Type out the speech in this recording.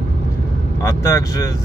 А также